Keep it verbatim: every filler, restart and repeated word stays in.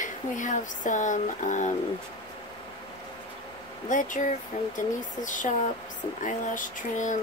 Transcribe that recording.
We have some um, ledger from Denise's shop, some eyelash trim.